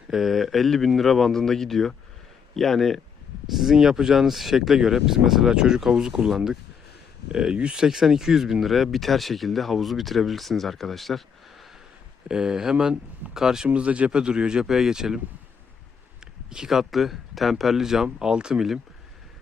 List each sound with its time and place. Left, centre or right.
0.1 s speech: centre
3.5 s speech: centre
12.3 s speech: centre
13.7 s speech: right
16.5 s speech: centre